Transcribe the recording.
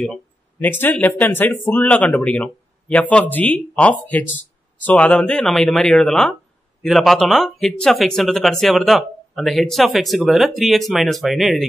Next left hand side ஃபுல்லா கண்டுபிடிக்கணும், f of g of h. So அதை வந்து நம்ம இது மாதிரி எழுதலாம். இதுல பார்த்தோம்னா ஹெச் ஆஃப் எக்ஸ்ன்றது கடைசியா வருதா, அந்த ஹெச் ஆஃப் எக்ஸுக்கு பதிலாக 3x minus 5னு எழுதி.